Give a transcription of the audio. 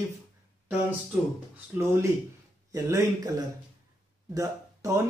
Leaf turns to slowly yellow in color. The turn.